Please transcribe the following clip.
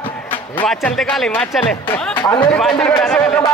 हिमाचल ते काल हिमाचल है। हिमाचल।